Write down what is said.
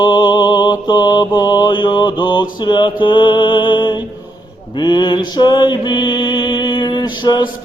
Тобою, Дух Святий, більше й більше.